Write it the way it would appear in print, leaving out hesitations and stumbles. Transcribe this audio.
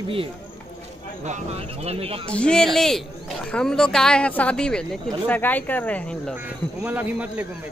ये ले, हम लोग आए हैं शादी में, लेकिन सगाई कर रहे हैं इन लोग। अभी मत ले।